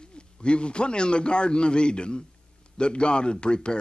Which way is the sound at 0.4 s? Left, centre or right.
Left.